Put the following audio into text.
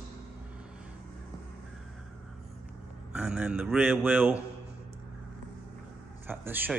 And then the rear wheel. In fact, let's show